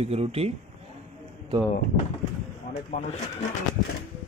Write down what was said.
Security. তো অনেক মানুষ।